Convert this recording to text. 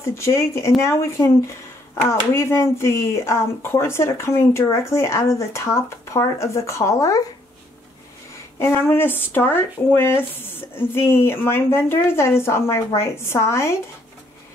The jig, and now we can weave in the cords that are coming directly out of the top part of the collar. And I'm going to start with the Mindbender that is on my right side.